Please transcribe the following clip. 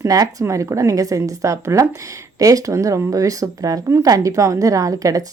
Snacks மாதிரி கூட நீங்கள் செஞ்சு சாப்பிட்லாம். டேஸ்ட் வந்து ரொம்பவே சூப்பராக இருக்கும். கண்டிப்பாக வந்து இறால் கிடச்சி.